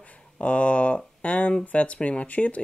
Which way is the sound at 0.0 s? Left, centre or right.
Left.